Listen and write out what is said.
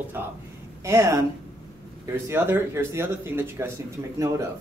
Top. And here's the other thing that you guys need to make note of.